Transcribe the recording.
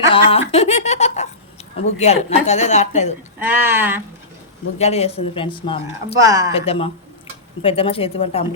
బుగ్గ్యాలు నాకు అదే రావట్లేదు. బుగ్గ్యాలు చేస్తుంది ఫ్రెండ్స్ మా అబ్బా. పెద్దమ్మ చేతి వంట.